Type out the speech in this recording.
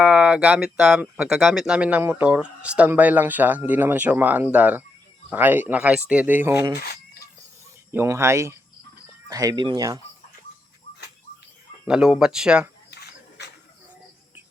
Pagkagamit namin ng motor, standby lang siya, hindi naman siya umaandar. Naka-steady yung high beam niya. Nalubat siya.